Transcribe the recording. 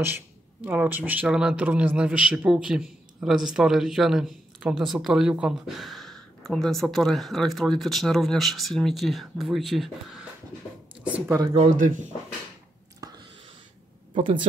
Ale oczywiście elementy również z najwyższej półki, rezystory Rikeny, kondensatory Yukon, kondensatory elektrolityczne również, silniki dwójki, super goldy. Potencjał.